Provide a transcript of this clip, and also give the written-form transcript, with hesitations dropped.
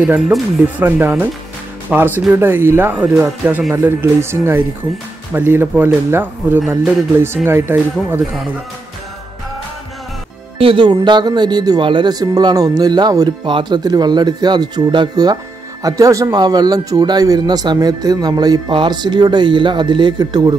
രണ്ടും ഡിഫറെന്റ് ആണ്. പാർസിലിയുടെ ഇല ഒരു അത്യാവശ്യം നല്ലൊരു ഗ്ലേസിംഗ് ആയിരിക്കും, മല്ലിയില പോലെയല്ല, ഒരു നല്ലൊരു ഗ്ലേസിംഗ് ആയിട്ടായിരിക്കും അത് കാണുക. ഇത് ഉണ്ടാക്കുന്ന രീതി വളരെ സിമ്പിളാണ്, ഒന്നുമില്ല. ഒരു പാത്രത്തിൽ വെള്ളം എടുക്കുക, അത് ചൂടാക്കുക. അത്യാവശ്യം ആ വെള്ളം ചൂടായി വരുന്ന സമയത്ത് നമ്മൾ ഈ പാർസിലിയുടെ ഇല അതിലേക്ക് ഇട്ട് കൊടുക്കുക.